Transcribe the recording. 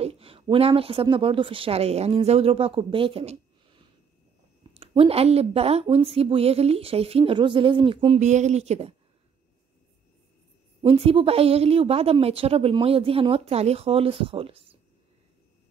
ونعمل حسابنا برضو في الشعرية، يعني نزود ربع كوباية كمان. ونقلب بقى ونسيبه يغلي. شايفين الرز لازم يكون بيغلي كده، ونسيبه بقى يغلي. وبعد ما يتشرب المية دي هنوطي عليه خالص خالص.